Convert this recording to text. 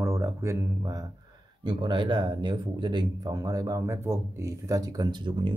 Đã khuyên và nhưng có đấy là nếu phụ gia đình phòng ở đây bao mét vuông thì chúng ta chỉ cần sử dụng những.